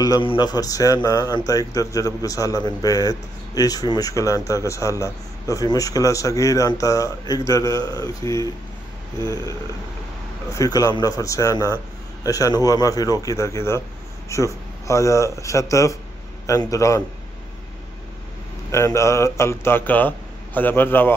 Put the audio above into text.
كلم نفر صيانة، أنت يقدر تجرب غسالة من بيت، إيش في مشكلة أنت غسالة. لو في مشكلة صغيرة أنت يقدر في كلام نفر صيانة عشان هو ما في روح كده كده. شوف هذا شطف and run and الطاقة هذا مرة.